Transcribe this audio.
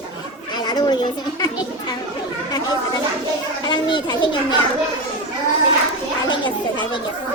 아, 나도 모르게 웃음이. 사장님 잘생겼네요. 잘생겼어, 잘생겼어.